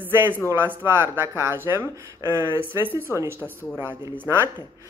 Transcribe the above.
Zeznula stvar, da kažem. Svesni su oni šta su uradili, znate?